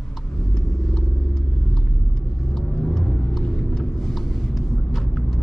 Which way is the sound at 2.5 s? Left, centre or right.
Centre.